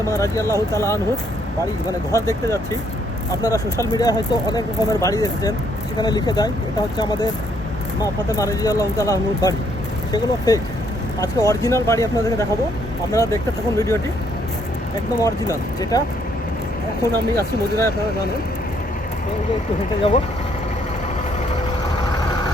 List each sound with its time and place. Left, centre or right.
0.1 s speech: centre
15.2 s speech: centre
17.3 s speech: centre